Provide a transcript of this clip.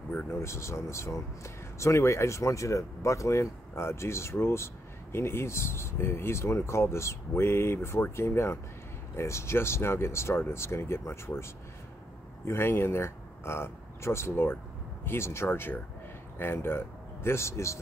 Weird notices on this phone. So anyway, I just want you to buckle in. Jesus rules. He's the one who called this way before it came down. And it's just now getting started. It's going to get much worse. You hang in there. Trust the Lord. He's in charge here. And this is the